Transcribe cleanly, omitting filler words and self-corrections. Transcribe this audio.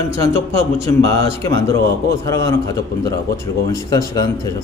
반찬 쪽파 무침 맛있게 만들어갖고 사랑하는 가족분들하고 즐거운 식사 시간 되셨.